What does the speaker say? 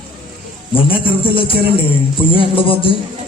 మొన్న తిరుపతి వెళ్ళి వచ్చారండి, పుణ్యం ఎక్కడ పోద్ది?